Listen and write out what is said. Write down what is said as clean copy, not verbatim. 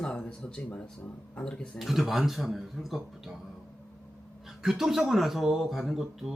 나가겠어, 솔직히 말해서. 안 그렇겠어요? 근데 많잖아요, 생각보다. 교통사고 나서 가는 것도.